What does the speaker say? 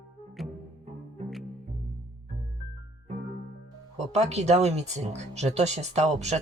Chłopaki dały mi cynk, że to sie stało przeca.